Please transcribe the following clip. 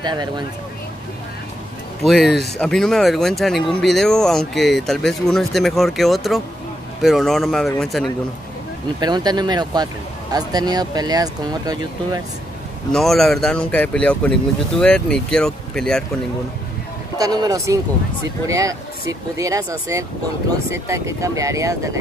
Te avergüenza? Pues a mí no me avergüenza ningún video, aunque tal vez uno esté mejor que otro, pero no, no me avergüenza ninguno. Mi pregunta número 4. ¿Has tenido peleas con otros youtubers? No, la verdad nunca he peleado con ningún youtuber, ni quiero pelear con ninguno. Pregunta número 5. Si pudieras hacer control Z, ¿qué cambiarías de la